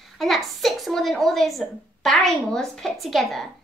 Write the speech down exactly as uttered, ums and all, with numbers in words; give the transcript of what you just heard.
And that's six more than all those Barrymores put together.